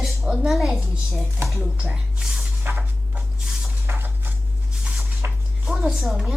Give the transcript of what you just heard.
Odnaleźli się te klucze. Oto są.